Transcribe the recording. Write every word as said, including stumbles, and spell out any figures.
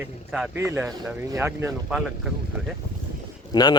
ચા પી લે એટલે હવે એની આજ્ઞાનું પાલન કરવું જોઈએ. નાના.